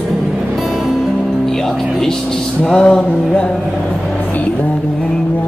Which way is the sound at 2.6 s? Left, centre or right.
Centre.